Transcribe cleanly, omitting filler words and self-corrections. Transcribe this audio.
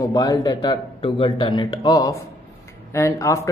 Mobile data toggle, turn it off, and after